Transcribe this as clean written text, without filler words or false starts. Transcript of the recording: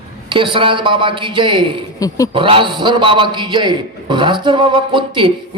केसराज बाबा की जय, राजधर बाबा की जय. राजधर बाबा कोणते?